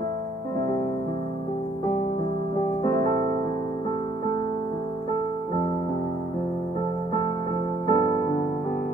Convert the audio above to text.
(no speech)